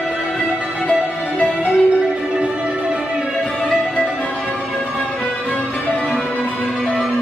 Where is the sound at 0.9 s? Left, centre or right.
Left.